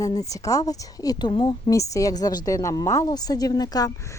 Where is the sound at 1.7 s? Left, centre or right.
Left.